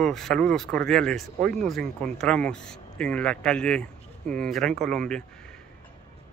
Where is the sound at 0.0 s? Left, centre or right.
Centre.